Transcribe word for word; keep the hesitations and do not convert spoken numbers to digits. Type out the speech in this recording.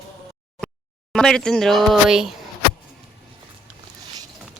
పెడుతుంది రోయ్.